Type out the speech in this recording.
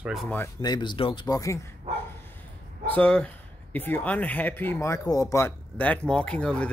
Sorry for my neighbor's dogs barking. So if you're unhappy, Michael, about that marking over